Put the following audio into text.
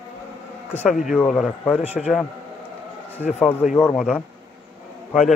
Kısa video olarak paylaşacağım. Sizi fazla yormadan paylaşacağım.